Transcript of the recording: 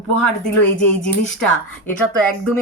উপহার দিল এই যে এই জিনিসটা, এটা তো একদমই।